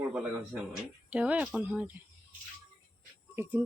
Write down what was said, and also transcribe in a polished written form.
কৰিব লগা হৈছে মই। তেওঁ একো নহয় দে। একদিন।